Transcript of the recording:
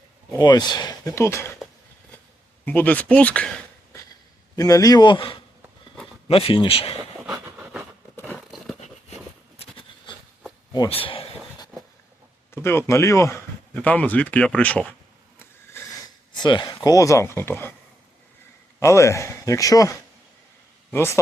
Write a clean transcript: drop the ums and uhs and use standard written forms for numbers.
Ось. І тут буде спуск і наліво на фініш. Ось. Туди от наліво і там, звідки я прийшов. Все, коло замкнуто. Але якщо